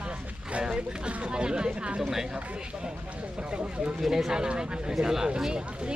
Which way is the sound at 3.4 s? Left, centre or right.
Right.